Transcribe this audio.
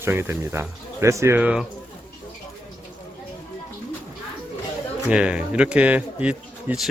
걱정이 됩니다. Bless you. 예, 이렇게 이